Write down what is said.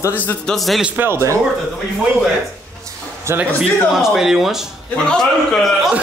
Dat is het hele spel, Dan. Zo hoort het, omdat je mooi bent. We zijn lekker bierpong aan het spelen, jongens. Voor de keuken.